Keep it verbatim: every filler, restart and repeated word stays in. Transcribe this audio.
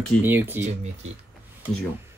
みゆき。純みゆき。にじゅうよん。